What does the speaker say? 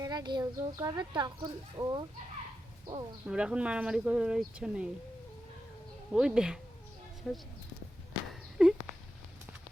এরা ঘেউ ঘেউ করবে তখন ও ও ওর এখন মারামারি করার ইচ্ছা নেই। ওই দেখ।